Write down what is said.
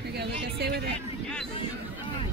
Here we go, Lucas. Stay with it.